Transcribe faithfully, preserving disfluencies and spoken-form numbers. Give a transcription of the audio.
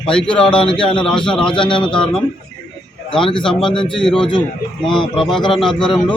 పైకి రావడానికి ఆయన రాసిన రాజ్యాంగమే కారణం. దానికి సంబంధించి ఈరోజు మా ప్రభాకర్ అన్న ఆధ్వర్యంలో.